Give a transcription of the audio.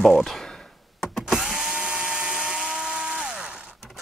Baut.